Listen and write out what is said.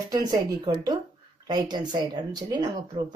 Left hand side equal to right hand side அப்படின்னு சொல்லி நம்ம ப்ரூவ்.